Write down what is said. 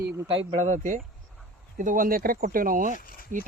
ಈ ಟೈಪ್ ಬೆಳೆದೈತಿ. ಇದು 1 ಎಕರೆ ಕೊಟ್ಟಿವಿ ನಾವು. ಈ.